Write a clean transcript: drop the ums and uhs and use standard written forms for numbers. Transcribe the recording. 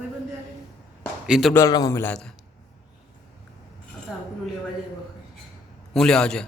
એને તો ડોલરમાં અમે લાયા હતા. પેલું લેવા જાય વખત. હું લેવા જાય.